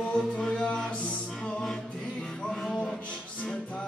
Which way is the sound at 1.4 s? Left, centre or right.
Centre.